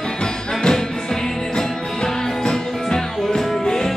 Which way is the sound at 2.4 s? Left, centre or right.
Left.